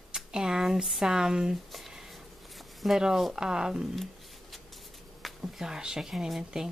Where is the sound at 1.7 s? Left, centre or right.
Centre.